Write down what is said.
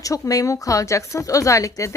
Çok memnun kalacaksınız. Özellikle de